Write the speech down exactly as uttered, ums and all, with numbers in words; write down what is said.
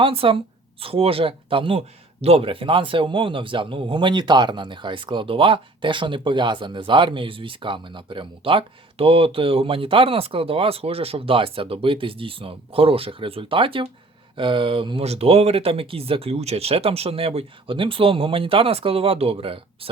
Фінансам схоже, там, ну, добре, фінанси я умовно взяв, ну, гуманітарна нехай складова, те, що не пов'язане з армією, з військами напряму, так? То от е, гуманітарна складова, схоже, що вдасться добитись дійсно хороших результатів. Е, може, договори там якісь заключать, ще там що-небудь. Одним словом, гуманітарна складова добре.